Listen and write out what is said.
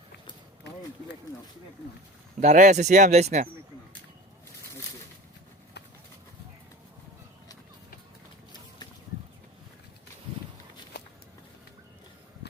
দাঁড়ায় আছে সিয়াম, যাইস না।